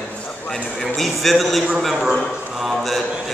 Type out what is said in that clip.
And we vividly remember that.